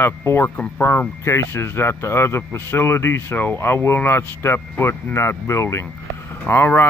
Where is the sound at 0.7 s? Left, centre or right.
Left.